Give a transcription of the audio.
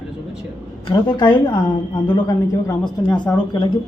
आपल्यासोबत शेअर करू. खरं तर काही आंदोलकांनी किंवा ग्रामस्थांनी असा आरोप केला की.